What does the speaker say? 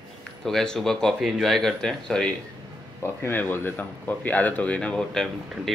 तो गाइस सुबह coffee enjoy करते हैं, सॉरी कॉफ़ी मैं बोल देता हूँ, कॉफ़ी आदत हो गई ना बहुत टाइम ठंडी।